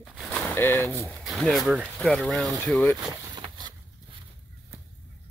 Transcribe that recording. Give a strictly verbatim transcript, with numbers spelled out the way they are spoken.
and never got around to it.